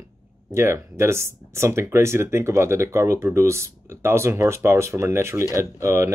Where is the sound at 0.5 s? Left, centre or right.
Right.